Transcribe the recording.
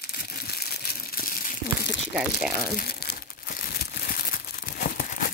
I'll put you guys down.